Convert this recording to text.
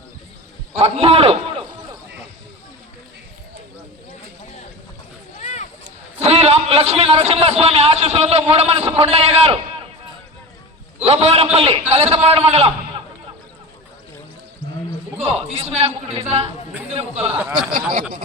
13. శ్రీ రామ్ లక్ష్మీ నరసింహస్వామి ఆశీస్సులతో మూడమనసు కొండయ్య గారు, గోపవరంపల్లి, కలసపాడు మండలం. తీసుకునే ముక్కు.